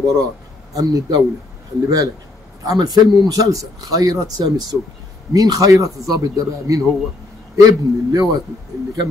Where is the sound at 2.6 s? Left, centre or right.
Right.